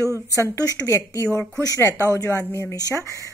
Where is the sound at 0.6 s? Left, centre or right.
Left.